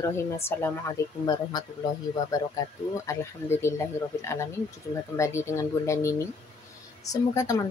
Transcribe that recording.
Assalamualaikum warahmatullahi wabarakatuh. Alhamdulillahirabbil alamin. Berjumpa kembali dengan Bunda Nining. Semoga teman